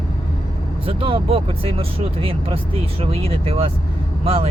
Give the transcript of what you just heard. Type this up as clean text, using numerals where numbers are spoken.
З одного боку, цей маршрут, він простий, що ви їдете, у вас мало.